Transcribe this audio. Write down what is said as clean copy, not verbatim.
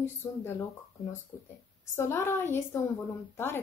Sunt deloc cunoscute. Solara este un volum tare.